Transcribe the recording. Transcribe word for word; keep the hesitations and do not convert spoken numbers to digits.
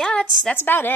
Yeah, that's, that's about it.